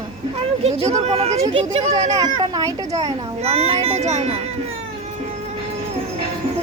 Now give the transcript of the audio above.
যদিও তোর কোনো কিছু দুদিনও যায় না, একটা নাইটও যায় না, ওয়ান নাইটও যায় না।